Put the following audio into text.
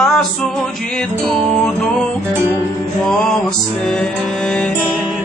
Faço de tudo por você.